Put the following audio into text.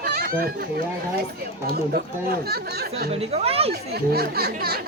เสิร์ฟเสียครับสามหมื่นได้แต้ม เสิร์ฟแบบนี้ก็ไม่สิ หนึ่ง